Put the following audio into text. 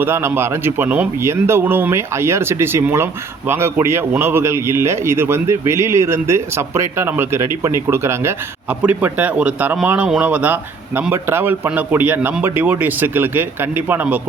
தான் நம்ம அரேஞ்ச் பண்ணுவோம். எந்த உணவுமே IRCTC மூலம் வாங்கக்கூடிய உணவுகள் இல்லை. இது வந்து வெளியிலிருந்து செப்பரேட்டாக நம்மளுக்கு ரெடி பண்ணி கொடுக்குறாங்க. அப்படிப்பட்ட ஒரு தரமான உணவை தான் நம்ம ட்ராவல் பண்ணக்கூடிய நம்ம டிவோட்டிஸுகளுக்கு கண்டிப்பாக நம்ம.